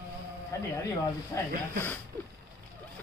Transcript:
Shanhte ari wa htai ya.